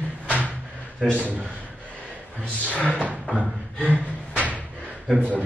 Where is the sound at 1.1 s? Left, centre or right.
Right.